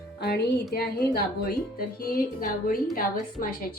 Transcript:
आणि इथे आहे गाबोळी. तर ही गाबोळी रावस माशाची.